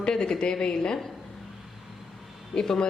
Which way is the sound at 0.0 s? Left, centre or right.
Centre.